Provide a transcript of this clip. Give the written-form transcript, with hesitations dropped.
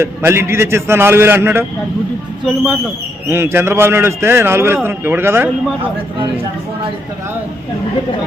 మళ్ళీ ఇంటికి తెచ్చిస్తా 4000 అంటున్నాడు. చంద్రబాబు నాయుడు వస్తే 4000 ఇస్తున్నాడు ఇవ్వడు కదా.